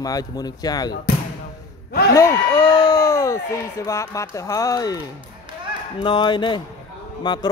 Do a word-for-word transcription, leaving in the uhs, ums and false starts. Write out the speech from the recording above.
មកជាមួយនឹងចៅនោះ អូ ស៊ីសេវាបាត់ទៅហើយណយនេះមក។